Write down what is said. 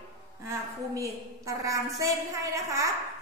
ครูมีตารางเส้นให้นะคะ